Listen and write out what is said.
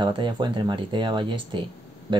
La batalla fue entre Maritea Balleste